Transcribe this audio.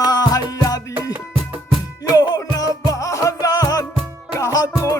হাইয়া দি না বাজান কাতর।